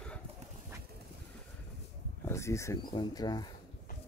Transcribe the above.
Así se encuentra.